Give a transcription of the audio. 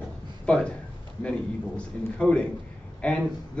But many evils in coding. And the